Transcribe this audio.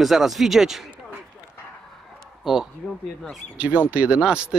Zaraz widzieć. O, 9, 11. 9, 11.